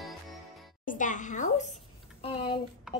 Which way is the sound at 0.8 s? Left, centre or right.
Left.